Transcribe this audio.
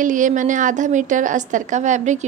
लिए मैंने आधा मीटर अस्तर का फैब्रिक।